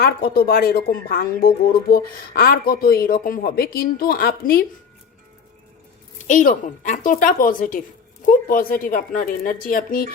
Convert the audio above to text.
আর কতবার এরকম ভাঙবো গড়বো, আর কত এইরকম হবে, কিন্তু আপনি এই রকম এতটা পজিটিভ, খুব পজিটিভ আপনার এনার্জি। আপনি।